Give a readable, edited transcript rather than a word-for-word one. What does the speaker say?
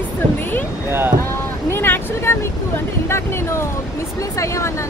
నేను యాక్చువల్గా మీకు అంటే ఇందాక నేను మిస్ప్లేస్ అయ్యామన్నాను.